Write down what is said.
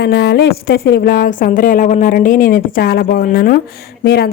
Channel Ishita Siri vlogs. అందరూ ఎలా ఉన్నారండి? నేనైతే చాలా బాగున్నాను. మీరు.